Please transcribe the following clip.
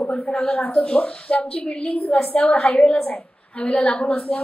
कोपरखैरण्याला राहत होतो, ते आमची बिल्डिंग रस्त्यावर हायवेलाच आहे, हायवेला लागून असल्यामुळे.